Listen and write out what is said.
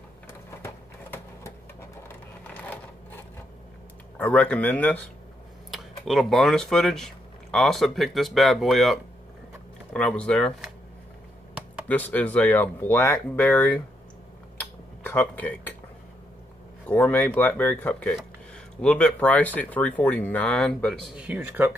I recommend this. A little bonus footage. I also picked this bad boy up when I was there. This is a blackberry cupcake. Gourmet blackberry cupcake. A little bit pricey at $3.49, but it's a huge cupcake.